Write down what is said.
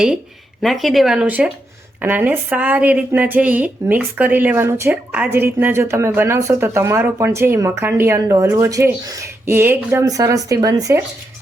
એ નાખી દેવાનું છે અને આને સારી રીતના છે એ મિક્સ કરી લેવાનું છે. આ જ રીતના જો તમે બનાવશો તો તમારો પણ છે એ મખાંડી અંડો હલવો છે એ એકદમ સરસથી બનશે.